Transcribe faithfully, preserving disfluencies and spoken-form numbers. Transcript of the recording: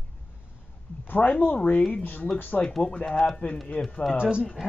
Primal Rage looks like what would happen if... Uh, It doesn't have.